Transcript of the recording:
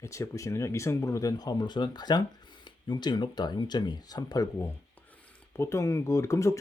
HFC는요, 이성분으로 된 화합물로서는 가장 융점이 높다. 융점이 3895. 보통 그 금속.